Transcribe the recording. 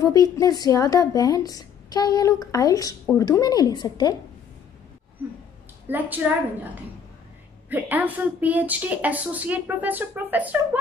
वो भी इतने ज़्यादा बैंड्स। क्या ये लोग आइल्ट्स उर्दू में नहीं ले सकते? लेक्चरर बन जाते हैं, फिर MPhil, PhD, associate professor, professor।